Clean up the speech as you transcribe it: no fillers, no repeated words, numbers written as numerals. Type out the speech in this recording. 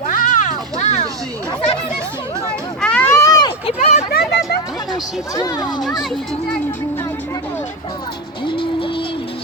এই, ইবা, না, না, না। বাতাসে ছড়ানো সুগন্ধ।